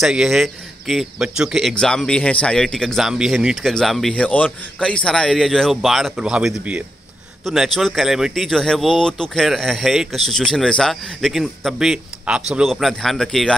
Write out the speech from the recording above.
ये है कि बच्चों के एग्ज़ाम भी हैं, IIT का एग्ज़ाम भी है, नीट का एग्ज़ाम भी है और कई सारा एरिया जो है वो बाढ़ प्रभावित भी है। तो नेचुरल कैलेमिटी जो है वो तो खैर है एक सिचुएशन वैसा, लेकिन तब भी आप सब लोग अपना ध्यान रखिएगा।